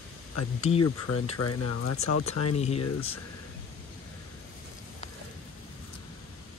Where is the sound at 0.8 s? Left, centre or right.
Left.